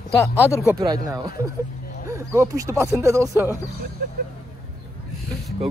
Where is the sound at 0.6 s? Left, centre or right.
Centre.